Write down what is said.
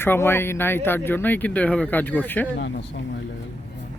সময় নাই, তার জন্যই কিন্তু এভাবে কাজ করছে। না না, সময় লাগে।